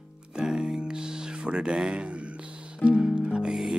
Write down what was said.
Thanks for the dance. I